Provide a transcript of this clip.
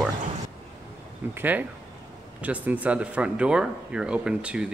Okay, just inside the front door, you're open to